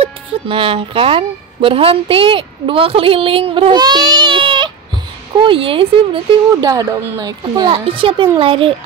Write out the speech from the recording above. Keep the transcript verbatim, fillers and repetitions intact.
Nah kan, berhenti dua keliling berarti. Kok ye sih, berarti udah dong naiknya. Aku lah, siapa yang lari?